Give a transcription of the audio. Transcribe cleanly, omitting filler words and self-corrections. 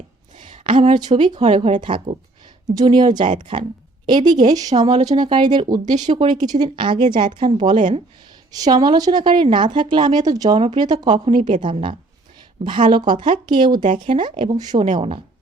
আমার ছবি ঘরে ঘরে থাকুক, জুনিয়র জায়েদ খান। এদিকে সমালোচনাকারীদের উদ্দেশ্য করে কিছুদিন আগে জায়েদ খান বলেন, সমালোচনাকারী না থাকলে আমি এত জনপ্রিয়তা কখনোই পেতাম না। ভালো কথা কেউ দেখে না এবং শোনেও না।